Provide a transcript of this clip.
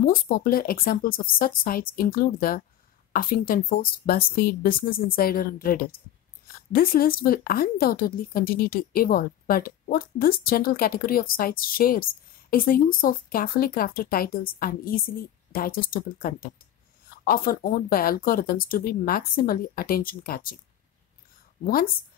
Most popular examples of such sites include the Huffington Post, BuzzFeed, Business Insider, and Reddit. This list will undoubtedly continue to evolve, but what this general category of sites shares is the use of carefully crafted titles and easily digestible content, often owned by algorithms to be maximally attention-catching. Once